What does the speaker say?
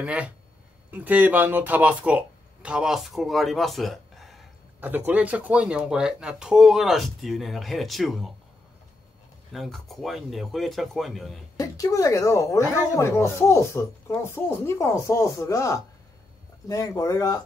ね、定番のタバスコ。タバスコがあります。あとこれが一番怖いんだよ、これ。唐辛子っていうね、なんか変なチューブの。なんか怖いんだよ。これが一番怖いんだよね。結局だけど、俺が主にこのソース、2個のソースが、ね、これが。